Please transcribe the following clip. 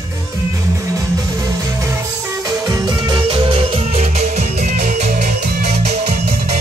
(no speech)